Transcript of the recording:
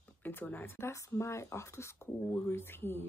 until night. That's my after school routine.